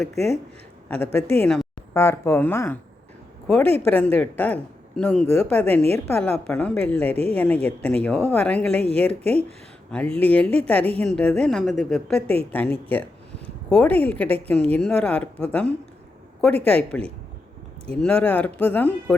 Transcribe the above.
இருக்குது. அதை பற்றி நம்ம பார்ப்போமா? கோடை பிறந்து விட்டால் நுங்கு, பதநீர், பலாப்பழம், வெள்ளரி என எத்தனையோ வரங்களை இயற்கை அள்ளி அள்ளி தருகின்றது நமது வெப்பத்தை தணிக்க. கோடையில் கிடைக்கும் இன்னொரு அற்புதம் கொடிக்காய்ப்புளி. இன்னொரு அற்புதம்.